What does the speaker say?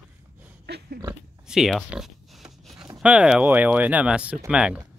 Szia! Hey, oly, oly, nem esszük meg.